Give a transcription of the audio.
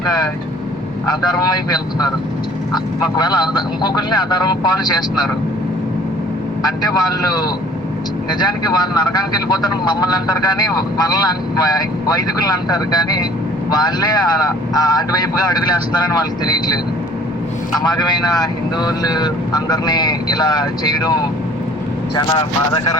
అధర్మం వైపు వెళ్తున్నారు. ఒకవేళ ఇంకొకరిని అధర్మ పాలు చేస్తున్నారు అంటే వాళ్ళు నిజానికి వాళ్ళు నరకానికి వెళ్ళిపోతారు మమ్మల్ని అంటారు, కానీ మనల్ని వైదికులను అంటారు, కానీ వాళ్ళే అటువైపుగా అడుగులేస్తున్నారని వాళ్ళకి తెలియట్లేదు. అమాయకమైన హిందువులు అందరినీ ఇలా చేయడం చాలా బాధాకరం.